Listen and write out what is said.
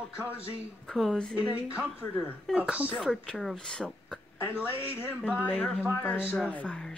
Cozy in a comforter of silk, and laid him by her fireside.